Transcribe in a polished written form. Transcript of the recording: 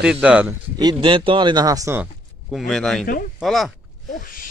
Cuidado. E dentro estão ali na ração, comendo ainda. Olha lá.